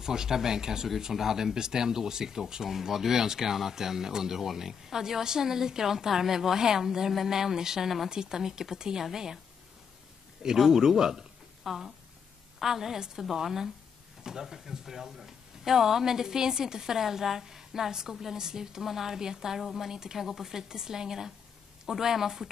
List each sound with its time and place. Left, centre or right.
0.0 s speech: right
10.4 s speech: centre
11.6 s speech: centre
20.2 s speech: centre
20.4 s speech: centre